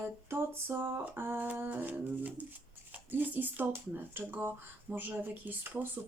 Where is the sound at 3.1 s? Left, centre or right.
Right.